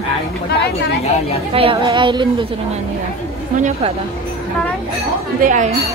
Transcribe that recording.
Kayak Eileen tuh senengannya ya. Mau nyoba ta? Nanti ayo.